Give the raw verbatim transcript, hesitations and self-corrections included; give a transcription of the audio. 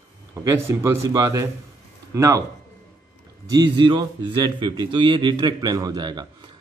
Okay, simple सी बात है। Now G zero Z fifty, तो ये रिट्रैक्ट प्लेन हो जाएगा।